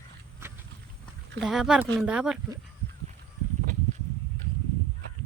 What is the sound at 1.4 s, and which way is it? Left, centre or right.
Speech, centre.